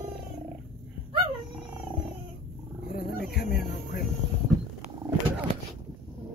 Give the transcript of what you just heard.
Hold on, let me come in real quick.